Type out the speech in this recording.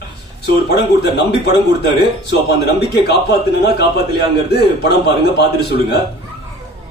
So ஒரு படம் கொடுத்தாரு, நம்பி படம் கொடுத்தாரு. சோ அப்ப அந்த நம்பிக்கையை காப்பாத்தணும்னா காப்பாத்தலையாங்கிறது படம் பாருங்க, பார்த்துட்டு சொல்லுங்க.